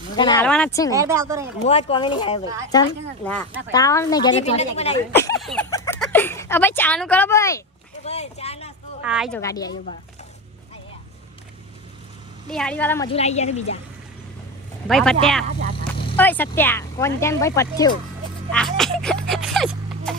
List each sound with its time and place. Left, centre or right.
0.1 s speech: centre
0.4 s speech: centre
0.9 s speech: centre
1.7 s speech: left
5.1 s speech: centre
5.4 s speech: centre
8.0 s a sound: left
9.0 s speech: centre
9.4 s speech: centre
12.4 s speech: centre
13.1 s speech: left
14.9 s speech: centre
16.2 s speech: centre
18.5 s a sound: centre